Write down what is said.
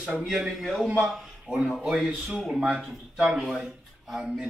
Saunia nei mea uma, ona o oe Iesu ua matou tatalo ai. Amene.